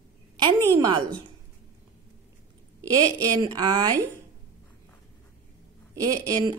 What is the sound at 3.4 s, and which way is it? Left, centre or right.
Speech, centre.